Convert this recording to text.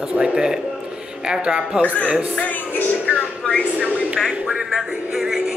Stuff like that. After I post this. Bang, it's your girl Grace, and we back with another hit.